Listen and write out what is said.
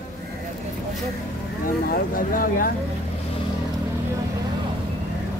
माल करना हो गया।